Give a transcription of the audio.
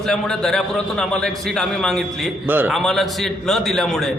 असल्यामुळे दर्यापुरातून आम्हाला एक सीट आम्ही मागितली. आम्हाला सीट न दिल्यामुळे.